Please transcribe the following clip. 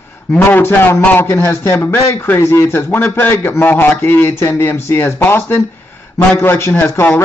Motown Malkin has Tampa Bay. Crazy 8 has Winnipeg. Mohawk 8810 DMC has Boston. My Collection has Colorado.